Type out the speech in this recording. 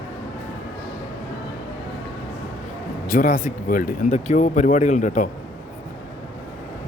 Jurassic world എന്തൊക്കെയോ പരിപാടികളുണ്ട് കേട്ടോ.